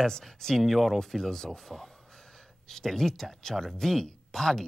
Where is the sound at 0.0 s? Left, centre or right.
Centre.